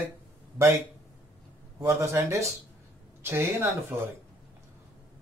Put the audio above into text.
By who are the scientists? Chain and Florey.